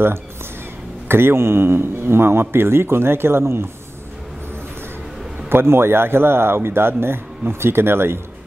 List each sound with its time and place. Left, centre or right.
1.0 s speech: right
5.5 s speech: right